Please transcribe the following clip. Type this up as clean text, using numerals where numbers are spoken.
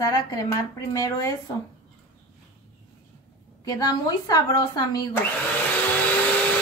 A cremar primero eso. Queda muy sabrosa, amigos.